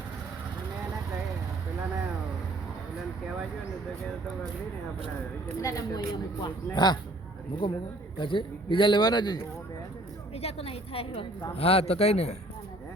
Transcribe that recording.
મેં એને કહી પેલાને કહેવા ગયો ને તો કે તો અઘરી ને પેલા હરિજનને. હા, મૂકો મૂકો. પછી બીજા લેવાના છે? બીજા તો નહીં થાય. હા, તો કઈ નહીં.